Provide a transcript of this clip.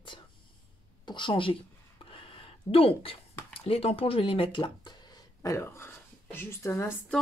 Pour changer. Donc, les tampons, je vais les mettre là. Alors, juste un instant.